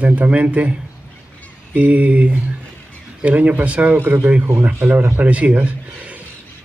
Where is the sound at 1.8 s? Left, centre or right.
Right.